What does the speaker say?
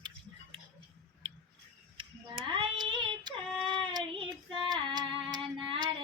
बाई थळीचा नार.